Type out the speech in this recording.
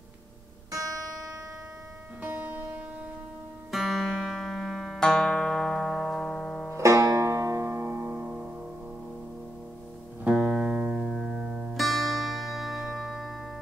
(no speech)